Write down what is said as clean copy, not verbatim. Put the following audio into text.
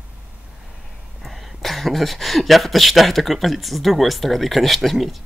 Я предпочитаю такую позицию с другой стороны, конечно, иметь.